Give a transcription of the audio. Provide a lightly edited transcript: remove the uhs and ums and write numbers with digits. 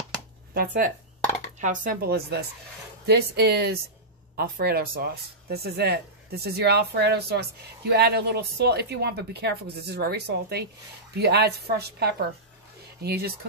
That's it. How simple is this? This is Alfredo sauce. This is it. This is your Alfredo sauce. You add a little salt if you want, but be careful because this is very salty. If you add fresh pepper and you just cook.